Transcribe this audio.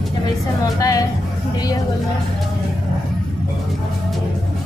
এতিয়া বাজিছে 9টাই, দেৰি হৈ গ'ল ন।